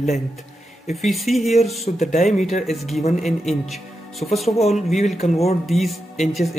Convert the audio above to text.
Length. If we see here, so the diameter is given in inch. So first of all, we will convert these inches.